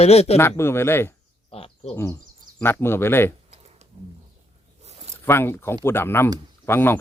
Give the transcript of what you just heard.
ไปเลยตัว นัดมือไปเลย ปาดโธ่ นัดมือไปเลย ฟังของปู่ดำนำฟังน้อง